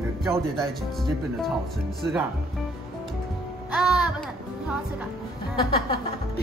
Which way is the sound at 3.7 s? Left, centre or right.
Centre.